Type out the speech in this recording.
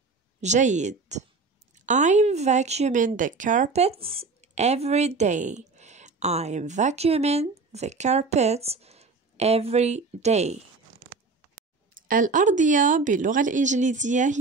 جيد. I'm vacuuming the carpets every day. I'm vacuuming the carpets every day. الأرضية باللغة الإنجليزية.